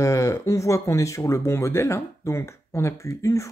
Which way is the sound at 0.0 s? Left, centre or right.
Left.